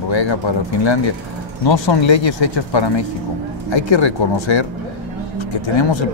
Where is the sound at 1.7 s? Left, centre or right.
Left.